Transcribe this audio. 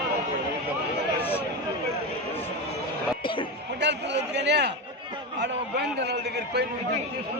పొట్టాల పిల్లలు కానీ ఆడ గోవిందనాల దగ్గరికి పోయి.